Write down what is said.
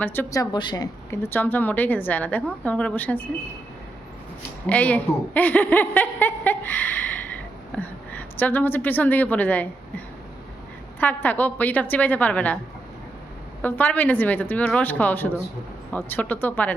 মানে চুপচাপ বসে, কিন্তু চমচম মোটেই খেতে চায় না। দেখো কেমন করে বসে আছে। এই চমচম হচ্ছে পিছন দিকে পড়ে যায়। থাক থাক, ও এটা চিবাইতে পারবে না, ও পারবেই না চিবাইতে। তুমি ওর রস খাওয়াও শুধু। ও ছোট তো পারে।